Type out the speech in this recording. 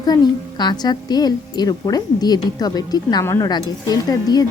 একটুখানি কাঁচা তেল এর ওপরে দিয়ে দিতে হবে ঠিক নামানোর আগে। তেলটা দিয়ে।